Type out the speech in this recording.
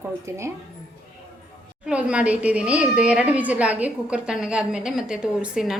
ಕೊಳ್ತೀನಿ. Close ಮಾಡಿ ಇಟ್ಟಿದ್ದೀನಿ. ಇದು 2 ವಿಸಿಲ್ ಆಗಿ ಕುಕ್ಕರ್ ತಣ್ಣಗಾದ್ಮೇಲೆ ಮತ್ತೆ ತೋರಿಸ್ತೀನಿ ನಾನು.